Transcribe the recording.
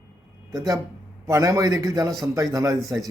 तर त्या पाण्यामध्ये देखील त्यांना संताजी धनाजी दिसायचे.